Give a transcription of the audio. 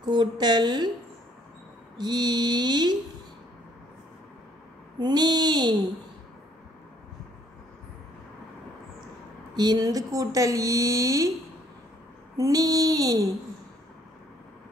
கூட்டல் ஈ நீ. இந்து கூட்டல் ஈ நீ.